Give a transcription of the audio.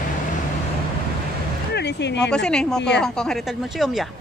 Dulu di sini. Mau ke sini, mau ke Hong Kong Heritage Museum ya?